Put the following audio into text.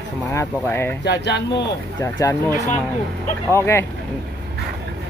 Semangat pokoknya. Jajanmu. Jajanmu semangat. Oke.